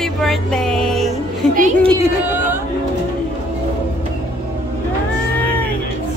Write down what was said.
Happy birthday! Thank you!